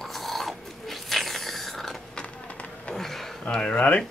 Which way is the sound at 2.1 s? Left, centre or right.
Left.